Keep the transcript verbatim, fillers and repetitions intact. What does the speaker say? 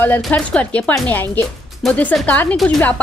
Dollar खर्च करके पढ़ने आएंगे। मोदी सरकार ने कुछ व्यापार।